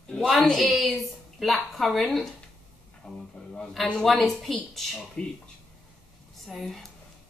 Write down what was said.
One is black currant and one is peach. Oh, peach. So.